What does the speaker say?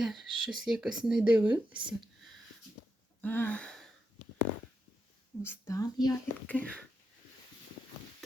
Щось якось не дивилася. Ось там ягідки.